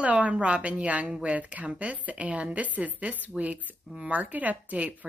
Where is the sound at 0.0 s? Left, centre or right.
Right.